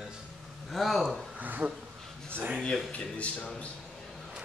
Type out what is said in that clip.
No. Does that mean you have kidney stones?